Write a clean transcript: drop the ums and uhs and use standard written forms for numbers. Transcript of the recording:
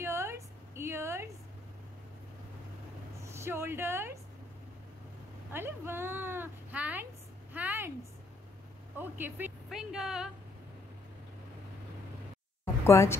Ears, ears, shoulders, अरे वाह, hands, hands, okay, finger. आपको आज।